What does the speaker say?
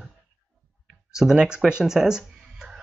So the next question says,